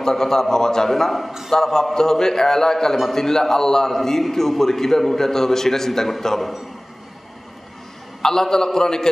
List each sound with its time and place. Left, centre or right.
0.0 s a man's voice: centre
8.2 s a man's voice: centre